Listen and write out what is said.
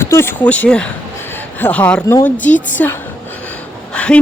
Хтось хоче гарно одіться. І